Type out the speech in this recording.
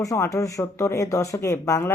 1870 এর দশকে বাংলা।